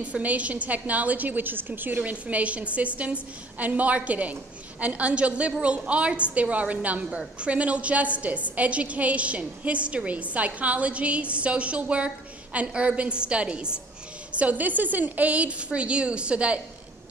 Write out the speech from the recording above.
Information technology, which is computer information systems, and marketing. And under liberal arts, there are a number: criminal justice, education, history, psychology, social work, and urban studies. So this is an aid for you so that